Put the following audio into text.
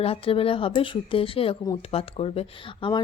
রাত্রেবেলা হবে শুতে এসে এরকম উৎপাত করবে। আমার।